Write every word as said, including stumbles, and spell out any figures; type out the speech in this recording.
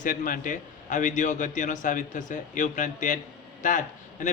માટે આ વિડીયો અગત્યનો સાબિત થશે. એ ઉપરાંત ટેટ, ટાટ અને